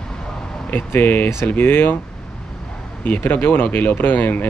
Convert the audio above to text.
Este es el video y espero que, bueno, que lo prueben.